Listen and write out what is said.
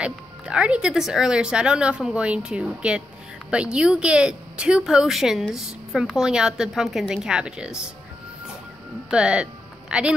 I already did this earlier, so I don't know if I'm going to get, but you get 2 potions from pulling out the pumpkins and cabbages. But I didn't